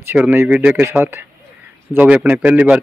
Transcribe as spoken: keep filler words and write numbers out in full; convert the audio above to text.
अच्छी और नई वीडियो के साथ। जो भी अपने पहली बार।